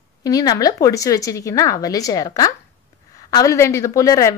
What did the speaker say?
ഇനി നമ്മൾ പൊടിച്ചു വെച്ചിരിക്കുന്ന അവല് ചേർക്കാം. അവൽ വേണ്ടി ഇതുപോലെ.